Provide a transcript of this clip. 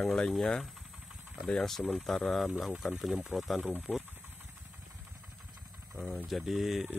Yang lainnya ada yang sementara melakukan penyemprotan rumput. Jadi.